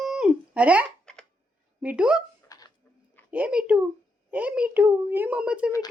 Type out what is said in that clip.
अरे मिठू, ए मिठू, ए मिठू, ए मम्माचं मिठू.